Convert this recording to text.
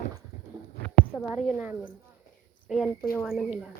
Sa baryo namin. Ayan po yung ano nila.